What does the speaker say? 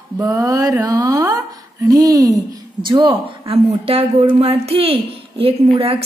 બરણી. જો આ મોટા ગોળમાંથી એક મૂળાક્ષર.